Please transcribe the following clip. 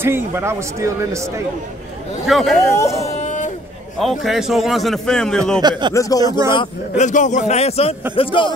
But I was still in the state. Go ahead. Okay, so it runs in the family a little bit. Let's go, Uncle Ron. Let's go, Uncle Ron. Can I hear, son? Let's go.